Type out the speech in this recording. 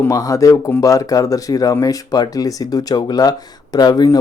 ಮಹಾದೇವ್ ಕುಂಬಾರ್, ಕಾರ್ಯದರ್ಶಿ ರಮೇಶ್ ಪಾಟೀಲ್, ಸಿದ್ದು ಚೌಗಲ, ಪ್ರವೀಣ್.